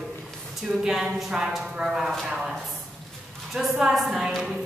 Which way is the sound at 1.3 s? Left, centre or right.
Centre.